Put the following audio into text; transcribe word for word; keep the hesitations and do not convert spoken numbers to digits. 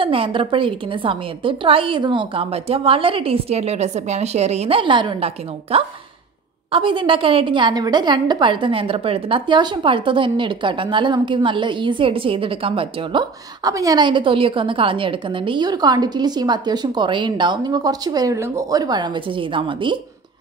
നേന്ത്രപ്പഴം ഇരിക്കുന്ന സമയത്ത് ട്രൈ ചെയ്ത് നോക്കാൻ പറ്റിയ വളരെ ടേസ്റ്റി ആയിട്ടുള്ള ഒരു റെസിപ്പിയാണ് ഷെയർ ചെയ്യുന്നത്. എല്ലാവരും ഉണ്ടാക്കി നോക്കുക. അപ്പോൾ ഇതുണ്ടാക്കാനായിട്ട് ഞാനിവിടെ രണ്ട് പഴുത്ത നേന്ത്രപ്പഴത്തിന് അത്യാവശ്യം പഴുത്തത് തന്നെ എടുക്കാം കേട്ടോ, എന്നാലേ നമുക്കിത് നല്ല ഈസി ആയിട്ട് ചെയ്തെടുക്കാൻ പറ്റുള്ളൂ. അപ്പോൾ ഞാൻ അതിന്റെ തൊലിയൊക്കെ ഒന്ന് കളഞ്ഞെടുക്കുന്നുണ്ട്. ഈ ഒരു ക്വാണ്ടിറ്റിയിൽ ചെയ്യുമ്പോൾ അത്യാവശ്യം കുറേ ഉണ്ടാവും. നിങ്ങൾ കുറച്ച് പേരെ ഉള്ളെങ്കിൽ ഒരു പഴം വെച്ച് ചെയ്താൽ മതി.